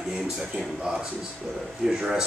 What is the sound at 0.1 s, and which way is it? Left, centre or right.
Speech, centre.